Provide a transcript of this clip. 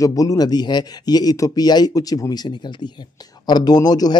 जो ब्लू नदी है ये इथोपियाई उच्च भूमि से निकलती है, और दोनों जो है